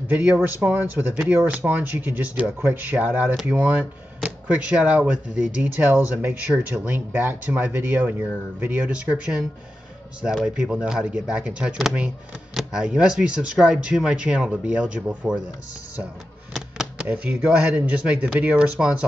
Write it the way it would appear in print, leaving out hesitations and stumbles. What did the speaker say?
Video response. With a video response, you can just do a quick shout out if you want. Quick shout out with the details, and make sure to link back to my video in your video description, so that way people know how to get back in touch with me. You must be subscribed to my channel to be eligible for this. So if you go ahead and just make the video response,